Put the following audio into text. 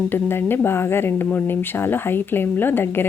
ఉంటుందండి. బాగా 2-3 నిమిషాలు హై ఫ్లేమ్లో దగ్గర.